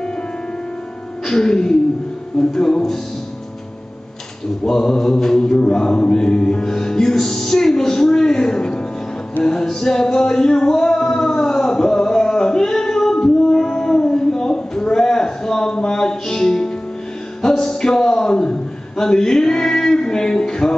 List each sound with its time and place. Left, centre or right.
1.2 s mantra: centre
4.6 s mantra: centre
9.4 s music: centre
17.4 s a sound: centre